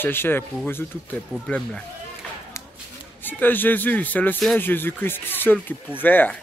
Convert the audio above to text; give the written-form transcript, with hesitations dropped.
Cherchait pour résoudre tous tes problèmes là. C'était Jésus, c'est le Seigneur Jésus-Christ seul qui pouvait.